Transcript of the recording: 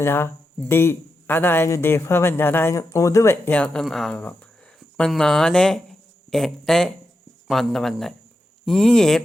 D, അതായത് different, അതായത് പൊതു വ്യത്യാസം കാണണം. അപ്പം 4, 8, 12. ഈ.